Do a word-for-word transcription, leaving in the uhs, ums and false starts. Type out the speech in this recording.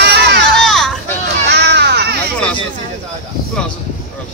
啊！陆老师，谢谢赵校长。陆老师。